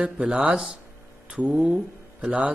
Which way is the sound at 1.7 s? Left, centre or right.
Right.